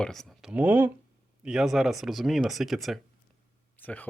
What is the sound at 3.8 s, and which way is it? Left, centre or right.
Speech, left.